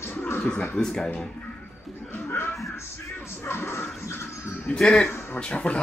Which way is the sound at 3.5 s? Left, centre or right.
Left.